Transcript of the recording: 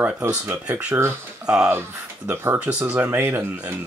I posted a picture of the purchases I made and